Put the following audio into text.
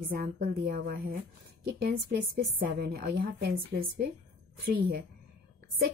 Example दिया हुआ है कि टेंस प्लेस पे 7 है और यहाँ टेंस प्लेस पे 3 है।